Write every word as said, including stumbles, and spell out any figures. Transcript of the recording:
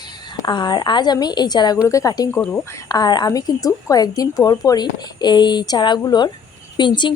আর আজ আমি এই চারাগুলোকে কাটিং করব। আর আমি কিন্তু কয়েকদিন পর পরই এই চারাগুলোর পিঞ্চিং।